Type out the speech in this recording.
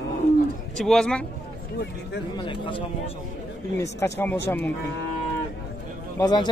Ichi bo'g'ozmi? Bilmaysiz, qachon bo'lishi ham mumkin. Bozorcha.